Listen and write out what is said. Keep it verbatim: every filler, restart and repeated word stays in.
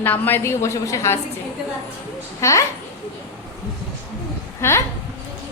আম্মা এদিকে বসে বসে হাসছে। হ্যাঁ হ্যাঁ।